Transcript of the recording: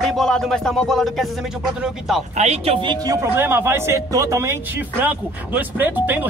Bem bolado, mas tá mal bolado que essa semente eu planto no meu quintal. Aí que eu vi que o problema vai ser totalmente franco. Dois pretos tendo.